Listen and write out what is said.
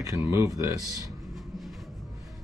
I can move this.